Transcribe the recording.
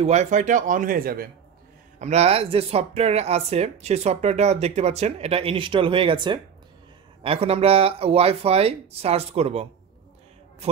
ওয়াইফাইটা on হয়ে যাবে। আমরা যে সফটওয়্যার আছে সেই সফটওয়্যারটা দেখতে পাচ্ছেন, এটা ইনস্টল হয়ে গেছে। এখন আমরা ওয়াইফাই সার্চ করব।